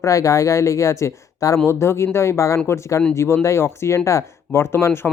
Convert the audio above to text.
প্রায় গায়ে গায়ে লেগে আছে, তার মধ্যেও কিন্তু আমি বাগান করছি, কারণ জীবনদায়ী অক্সিজেনটা বর্তমান সময়।